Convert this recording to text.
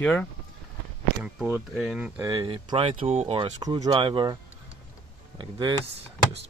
Here you can put in a pry tool or a screwdriver like this. Just